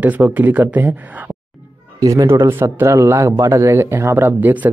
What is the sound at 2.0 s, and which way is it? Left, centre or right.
Speech, right.